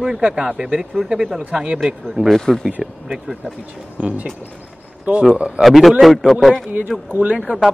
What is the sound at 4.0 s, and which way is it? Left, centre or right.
A man's voice, right.